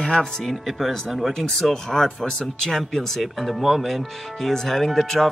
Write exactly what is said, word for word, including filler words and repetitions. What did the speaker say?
Have seen a person working so hard for some championship, and the moment he is having the trophy.